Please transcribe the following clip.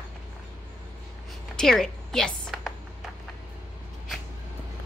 Tear it. Yes.